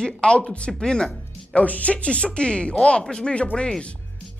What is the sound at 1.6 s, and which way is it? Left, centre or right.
Speech, left.